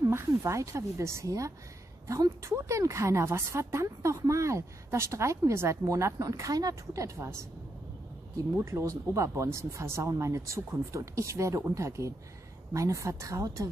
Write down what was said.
Machen weiter wie bisher? Warum tut denn keiner was? Verdammt nochmal! Da streiken wir seit Monaten und keiner tut etwas. Die mutlosen Oberbonzen versauen meine Zukunft und ich werde untergehen. Meine Vertraute